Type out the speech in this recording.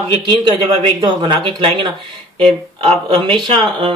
आप यकीन करें, जब आप एक दो बना के खिलाएंगे ना, आप हमेशा।